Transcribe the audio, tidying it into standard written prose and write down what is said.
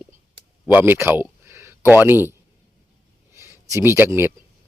ว่าเม็ดข้าวกอนี่สิมีจักเม็ด